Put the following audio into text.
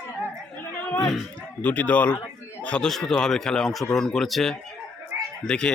দুটি দল স্বতঃস্ফূর্তভাবে খেলায় অংশগ্রহণ করেছে দেখে।